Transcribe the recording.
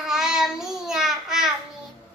Amin ya amin.